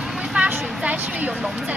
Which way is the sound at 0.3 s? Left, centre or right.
Right.